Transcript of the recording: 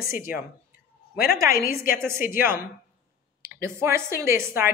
Psidium. When a Guyanese get a Psidium, the first thing they start